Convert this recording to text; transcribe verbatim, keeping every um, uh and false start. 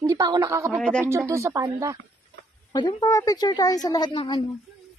Hindi pa ako nakakapagpa-picture doon sa panda. O, di ba picture tayo sa lahat ng ano.